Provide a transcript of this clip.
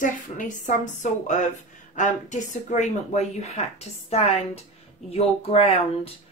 Definitely some sort of disagreement where you had to stand your ground.